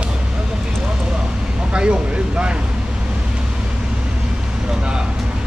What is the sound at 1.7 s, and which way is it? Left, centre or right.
Vehicle, right.